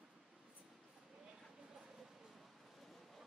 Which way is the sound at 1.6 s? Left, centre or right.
Centre.